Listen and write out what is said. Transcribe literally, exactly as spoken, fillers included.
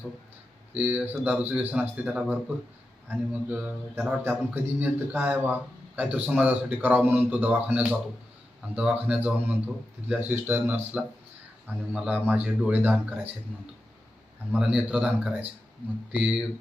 ते असं दारूचं व्यसन असते त्याला भरपूर. आणि मग अं, त्याला वाटते आपण कधी मेल तर काय वा, काहीतरी समाजासाठी करावं म्हणून तो दवाखान्यात जातो. आणि दवाखान्यात जाऊन म्हणतो तिथल्या सिस्टर नर्सला, आणि मला माझे डोळे दान करायचे आहेत म्हणतो, आणि मला नेत्रदान करायचे. मग ते.